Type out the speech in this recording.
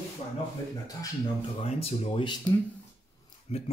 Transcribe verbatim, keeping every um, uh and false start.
Mal noch mit einer Taschenlampe reinzuleuchten. Mit